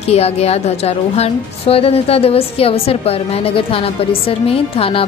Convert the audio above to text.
किया गया ध्वजारोहण। स्वतंत्रता दिवस के अवसर पर मेहनगर थाना परिसर में थाना